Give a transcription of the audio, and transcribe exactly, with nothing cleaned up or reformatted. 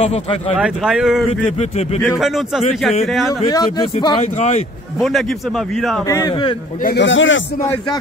Auf drei drei. drei drei irgendwie. Bitte, bitte, bitte. Wir können uns das bitte, nicht erklären. Bitte, bitte, drei drei. Wunder gibt's immer wieder. Aber Eben. Und wenn du das nächste Mal sagst,